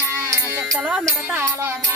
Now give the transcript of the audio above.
చిత్తలో మిడతాలో.